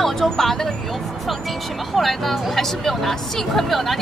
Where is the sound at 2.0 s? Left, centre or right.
Centre.